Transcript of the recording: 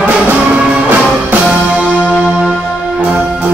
(no speech)